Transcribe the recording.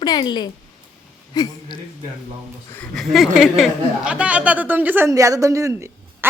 कपडे आणले. घरीच ध्यान लावून बसतो. आता आता आता तुमची संधी, आता तुमची संधी.